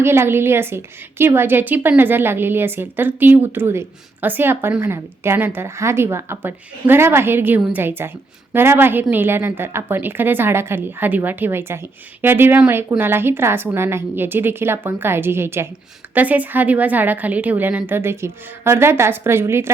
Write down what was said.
लागलेली असेल किंवा ज्याची पण नजर लागलेली असेल तर ती उतरू दे असे आपण म्हणावे. त्यानंतर हा दिवा आपण घराबाहेर घेऊन जायचा आहे. घराबाहेर नेल्यानंतर आपण एखाद्या झाडाखाली हा दिवा ठेवायचा आहे. या दिव्यामुळे कुणालाही त्रास होणार नाही याची देखील आपण काळजी घ्यायची आहे. तसेच हा दिवा झाडाखाली ठेवल्यानंतर देखील अर्धा तास प्रज्वलित.